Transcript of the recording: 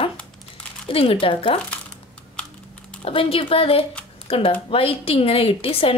ഇതിങ്ങോട്ടാക്കാം. അപ്പോൾ എനിക്കിപ്പോൾ അതെ കണ്ടോ, വൈറ്റ് ഇങ്ങനെ കിട്ടി.